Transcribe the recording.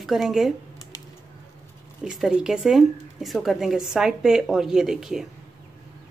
करेंगे इस तरीके से, इसको कर देंगे साइड पे। और ये देखिए।